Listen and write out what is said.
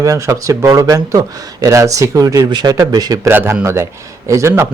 Bank সবচেয়ে বড় bank, তো এরা সিকিউরিটির বিষয়টা বেশি প্রাধান্য দেয়। এই জন্য।